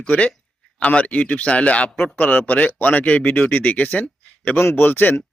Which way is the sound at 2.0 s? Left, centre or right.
Left.